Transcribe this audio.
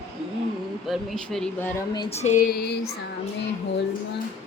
પરમેશ્વરી બા રમે છે સામે હોલમાં.